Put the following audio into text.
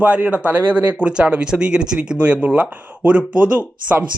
ഭാര്യയുടെ തലവേദനയെക്കുറിച്ചാണ് വിശദീകരിച്ചിരിക്കുന്നു എന്നുള്ള ഒരു പൊതു സംശയം.